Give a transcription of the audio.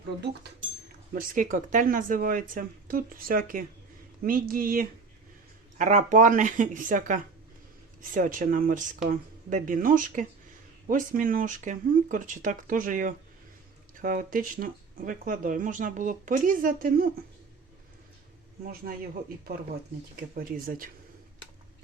Продукт. Морський коктейль називається. Тут всякі мідії, рапани і всяка всячина морська. Бебіножки, осьміножки. Коротше, так теж його хаотично викладаю. Можна було б порізати, ну, можна його і порвати, не тільки порізати.